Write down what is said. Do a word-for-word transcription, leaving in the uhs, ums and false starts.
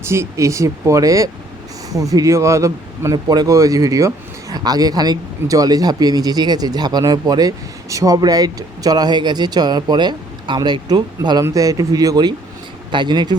এসে পরে ভিডিও করা তো মানে পরে করেছি ভিডিও, আগে খানিক জলে ঝাঁপিয়ে নিয়েছি, ঠিক আছে। ঝাঁপানোর পরে সব রাইড চড়া হয়ে গেছে। চড়ার পরে আমরা একটু ভাবলাম তো একটু ভিডিও করি, তাই জন্য একটু।